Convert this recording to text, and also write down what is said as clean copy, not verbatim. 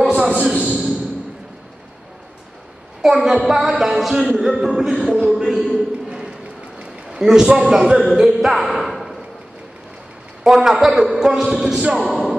Consensus. On n'est pas dans une république aujourd'hui. Nous sommes dans un État. On n'a pas de constitution.